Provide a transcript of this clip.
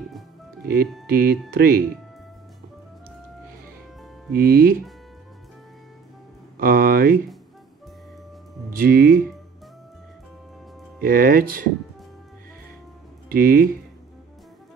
83. E I G H T.